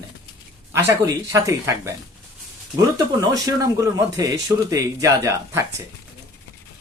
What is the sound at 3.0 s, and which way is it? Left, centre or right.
Speech, centre.